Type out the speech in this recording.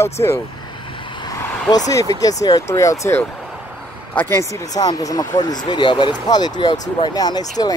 3:02. We'll see if it gets here at 3:02. I can't see the time because I'm recording this video, but it's probably 3:02 right now, and they still ain't.